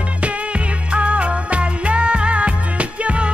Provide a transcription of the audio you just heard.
Gave all my love to you.